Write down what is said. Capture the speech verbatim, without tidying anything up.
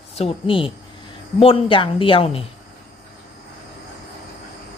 สูตรนี่ บนอย่างเดียวนี่